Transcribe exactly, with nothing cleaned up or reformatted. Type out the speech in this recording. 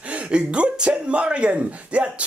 Guten Morgen! Der